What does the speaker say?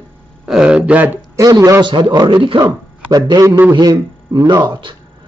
That Elias had already come, but they knew him not.